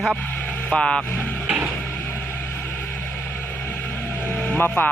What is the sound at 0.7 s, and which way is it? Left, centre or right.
Mantra, centre.